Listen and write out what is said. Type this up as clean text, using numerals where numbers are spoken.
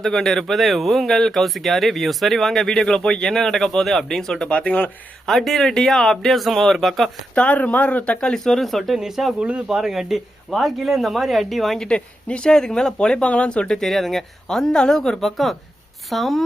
கொண்டு இருப்பது உங்கள் கௌசிக் ரிவ்யூ. சரி வாங்க வீடியோக்குள்ள போய் என்ன நடக்க போகுது அப்படின்னு சொல்லிட்டு பார்த்தீங்கன்னா, அடி ரெடியா அப்படியே சும்மா ஒரு பக்கம் தாறு மாறு தக்காளி சோறுன்னு சொல்லிட்டு நிஷா உழுது பாருங்க அடி. வாழ்க்கையில இந்த மாதிரி அடி வாங்கிட்டு நிஷா இதுக்கு மேல பொழைப்பாங்களான்னு சொல்லிட்டு தெரியாதுங்க. அந்த அளவுக்கு ஒரு பக்கம் செம்ம.